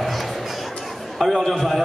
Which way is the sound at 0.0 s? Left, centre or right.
Centre.